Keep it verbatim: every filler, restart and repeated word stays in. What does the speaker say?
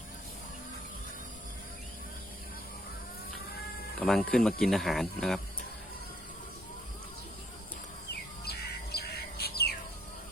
กำลังขึ้นมากินอาหารนะครับ